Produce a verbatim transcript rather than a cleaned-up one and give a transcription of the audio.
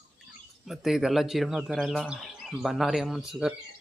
ಮತ್ತು ಇದೆಲ್ಲ ಜೀರ್ಣೋದ್ಧಾರ ಎಲ್ಲ ಬನ್ನಾರಿ ಅಮ್ಮನ ಸುಗರ್.